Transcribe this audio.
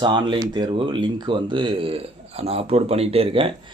Online தேர்வு link வந்து நான் அப்லோட் பண்ணிக்கிட்டே இருக்கேன்.